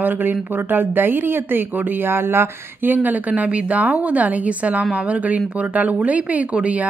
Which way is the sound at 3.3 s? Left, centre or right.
Right.